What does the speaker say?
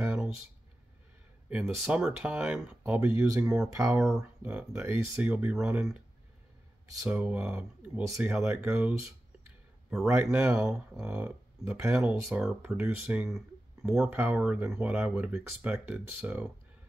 Panels. In the summertime, I'll be using more power. The AC will be running. So we'll see how that goes. But right now, the panels are producing more power than what I would have expected. So